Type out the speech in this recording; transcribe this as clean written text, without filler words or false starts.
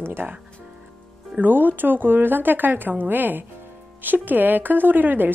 로우 쪽을 선택할 경우에 쉽게 큰 소리를 낼